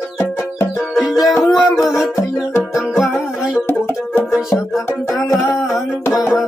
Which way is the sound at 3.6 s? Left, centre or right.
Left.